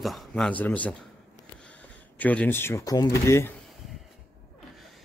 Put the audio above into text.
Da mənzilimizin gördüyünüz kimi kombidir.